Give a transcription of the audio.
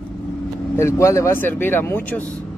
El cual le va a servir a muchos.